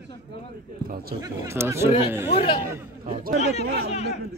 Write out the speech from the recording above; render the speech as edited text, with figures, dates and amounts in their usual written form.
Толчок. Толчок.